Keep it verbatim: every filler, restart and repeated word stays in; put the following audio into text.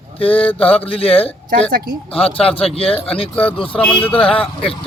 ते धडकलेली आहे. चारचाकी? हा, चारचाकी आहे. आणि क- दुसरा म्हणजे तर हा.